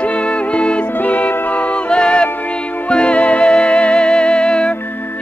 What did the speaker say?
To his people everywhere.